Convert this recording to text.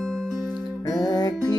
แรกพ